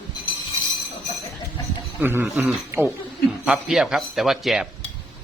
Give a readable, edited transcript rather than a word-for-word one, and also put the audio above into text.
โอ้พับเพียบครับ แต่ว่าแจบ